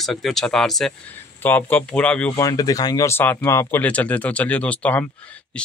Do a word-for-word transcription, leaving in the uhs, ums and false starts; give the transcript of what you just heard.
सकते हो छतार से। तो आपको पूरा व्यू पॉइंट दिखाएंगे और साथ में आपको ले चलते। तो चलिए दोस्तों हम।